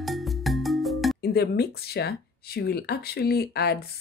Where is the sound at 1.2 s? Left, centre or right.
Left.